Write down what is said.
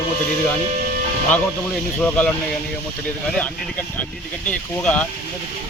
ఏమో తెలియదు కానీ, భాగవతంలో ఎన్ని శ్లోకాలు ఉన్నాయని ఏమో తెలియదు కానీ, అన్నిటికంటే ఎక్కువగా.